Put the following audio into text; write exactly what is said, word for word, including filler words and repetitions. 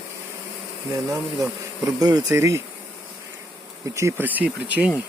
Не нам робив цей рій по тій простій причині.